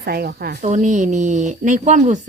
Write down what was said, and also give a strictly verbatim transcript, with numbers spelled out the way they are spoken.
ใส่ก่อนค่ะ ตัวนี้นี่ในความรู้